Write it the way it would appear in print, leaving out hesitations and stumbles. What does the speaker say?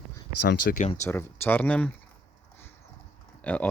Samczykiem czarnym.